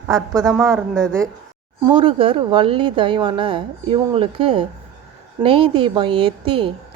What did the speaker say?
அற்புதமாக இருந்தது. முருகர் வள்ளி தெய்வானை இவங்களுக்கு நெய் தீபம் ஏற்றி.